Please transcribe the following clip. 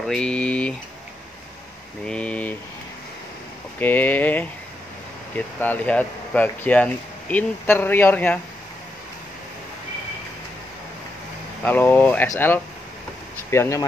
Nih. Oke. Kita lihat bagian interiornya. Kalau SL spionnya.